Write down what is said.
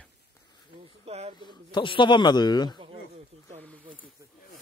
Su tapamadın.